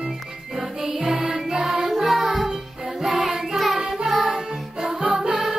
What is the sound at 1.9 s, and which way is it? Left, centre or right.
Music, centre.